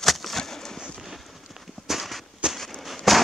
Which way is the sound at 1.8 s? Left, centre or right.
Centre.